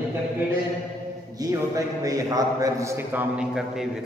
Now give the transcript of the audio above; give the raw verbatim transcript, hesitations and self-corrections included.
कीड़े ये होता है कि भाई हाथ पैर जिसके काम नहीं करते।